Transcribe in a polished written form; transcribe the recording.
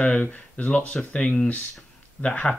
There's lots of things that